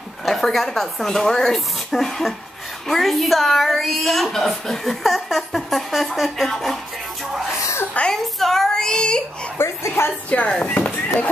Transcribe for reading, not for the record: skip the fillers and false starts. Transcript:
I forgot about some of the words. We're sorry. I'm sorry. Where's the cuss jar? The